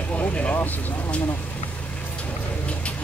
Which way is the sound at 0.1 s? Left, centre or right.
Left.